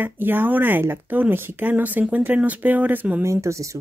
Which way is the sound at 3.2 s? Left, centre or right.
Right.